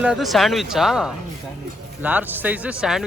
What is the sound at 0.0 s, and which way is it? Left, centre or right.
Speech, centre.